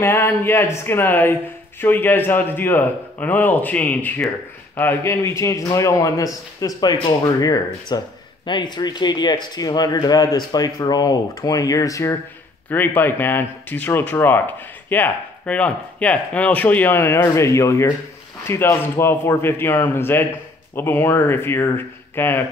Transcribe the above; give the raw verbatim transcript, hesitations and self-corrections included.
Man, yeah, just gonna show you guys how to do a, an oil change here. Uh, again, we changed the oil on this, this bike over here. It's a ninety-three K D X two hundred. I've had this bike for, oh, twenty years here. Great bike, man. Two strokes rock. Yeah, right on. Yeah, and I'll show you on another video here. two thousand twelve four fifty R M Z. A little bit more if you're kind of